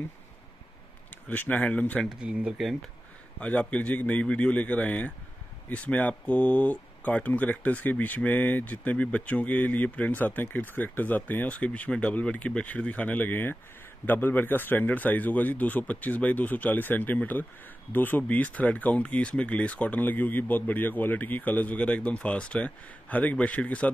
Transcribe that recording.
Krishna handloom centre Jalandhar cantt. आज आपके लिए एक नई वीडियो लेकर आए हैं। इसमें आपको कार्टून करेक्टर्स के बीच में जितने भी बच्चों के लिए प्रिंट्स आते हैं, किड्स करेक्टर्स आते हैं, उसके बीच में डबल बेड की बेडशीट दिखाने लगे हैं। डबल बेड का स्टैंडर्ड साइज होगा जी 225 by 240 centimetre, 220 thread count की इसमें ग्लेस कॉटन लगी होगी, बहुत बढ़िया क्वालिटी की, कलर्स वगैरह एकदम फास्ट है। हर एक बेडशीट के साथ।